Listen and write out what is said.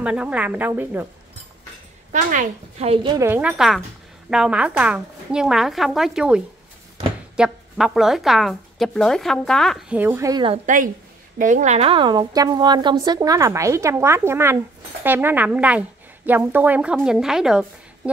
Mình không làm mình đâu biết được. Con này thì dây điện nó còn, đồ mở còn, nhưng mà không có chui. Chụp bọc lưỡi còn, chụp lưỡi không có, hiệu Hilti. Điện là nó 100V, công suất nó là 700W nha mấy anh. Tem nó nằm ở đây. Dòng tua em không nhìn thấy được.